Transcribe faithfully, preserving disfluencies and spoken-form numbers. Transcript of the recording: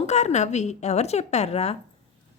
ఓంకార్ నవ్వి, ఎవరు చెప్పారా?